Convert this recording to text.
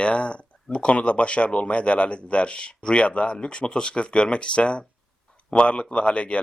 bu konuda başarılı olmaya delalet eder. Rüyada lüks motosiklet görmek ise varlıklı hale